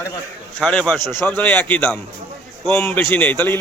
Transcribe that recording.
550। সব জায়গায় একই দাম, কম বেশি নেই। তাহলে।